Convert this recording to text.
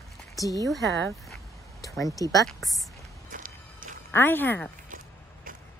Do you have 20 bucks? I have.